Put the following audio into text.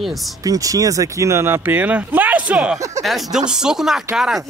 Pintinhas aqui na pena. Márcio! Ela te deu um soco na cara.